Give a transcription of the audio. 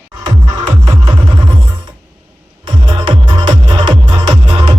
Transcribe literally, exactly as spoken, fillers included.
(no speech)